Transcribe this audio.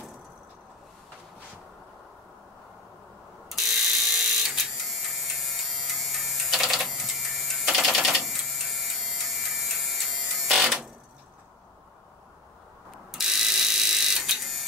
(no speech)